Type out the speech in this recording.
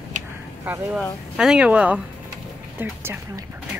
Probably will. I think it will. They're definitely prepared.